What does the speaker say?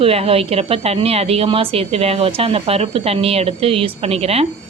வேக வைக்கிறப்ப தண்ணி அதிகமாக சேர்த்து வேக வச்சா அந்த பருப்பு தண்ணியை எடுத்து யூஸ் பண்ணிக்கிறேன்.